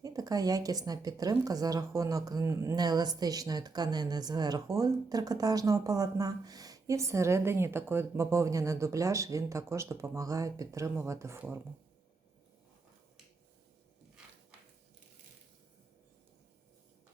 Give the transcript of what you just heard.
І така якісна підтримка за рахунок нееластичної тканини зверху трикотажного полотна. І всередині такий бавовняний дубляж, він також допомагає підтримувати форму.